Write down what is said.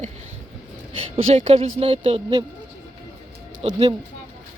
Вже я кажу, знаєте, одним.